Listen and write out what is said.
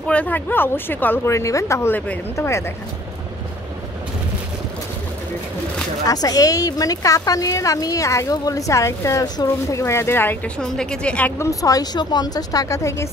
উপরে থাকবে, অবশ্যই কল করে নেবেন, তাহলে পেয়ে যাবেন। তো ভাইয়া দেখান। আচ্ছা, এই মানে কাতানের আমি আগেও বলেছি আরেকটা শোরুম থেকে, ভাইয়াদের আরেকটা শোরুম থেকে, যে একদম 650 টাকা থেকে।